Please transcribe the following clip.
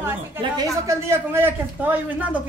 La que hizo aquel día con ella que estaba lloviznando.